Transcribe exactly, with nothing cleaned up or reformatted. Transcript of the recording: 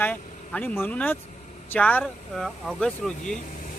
आहे आणि म्हणूनच चार ऑगस्ट रोजी.